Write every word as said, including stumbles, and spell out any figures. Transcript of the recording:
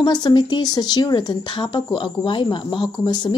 समिति सचिव रतन थापाको अगुवाईमा महकुमा समिति।